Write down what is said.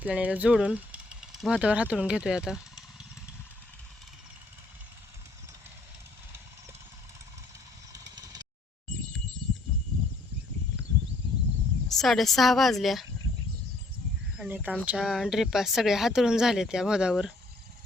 आणि जोडून भातावर हातरून घेतोय आता. 6:30 वाजल्या आणि आता आमच्या ड्रिपा सगळे हातरून झाले त्या भोदावर.